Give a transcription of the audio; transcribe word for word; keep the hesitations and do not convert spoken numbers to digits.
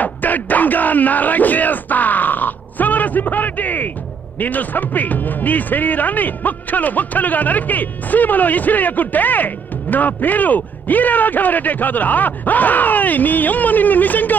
అడ్డంగా నరకేస్తా. సమరసింహారెడ్డి, నిన్ను చంపి నీ శరీరాన్ని ముక్కలు ముక్కలుగా నరికి సీమలో ఇసిరేయకుంటే నా పేరు ఈరరాఘవరెడ్డి కాదురా. నీ అమ్మ నిన్ను నిజంగా.